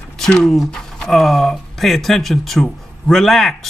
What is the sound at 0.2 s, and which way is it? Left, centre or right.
Speech, centre.